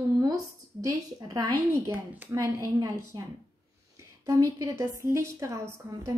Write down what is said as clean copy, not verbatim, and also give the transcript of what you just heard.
Du musst dich reinigen, mein Engelchen, damit wieder das Licht rauskommt,